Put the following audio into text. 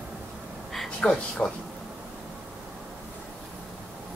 飛行機飛行機。